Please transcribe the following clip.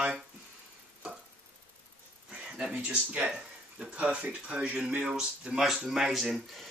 Let me just get the perfect Persian meals, the most amazing.